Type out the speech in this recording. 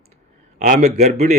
ఆమె గర్భిణి.